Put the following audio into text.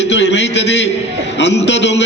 ఏమైతుంది? అంత దొంగ.